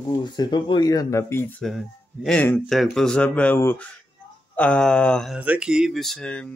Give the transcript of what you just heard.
Se popovídat na píce, jen tak pro zábavu. A taky by jsem.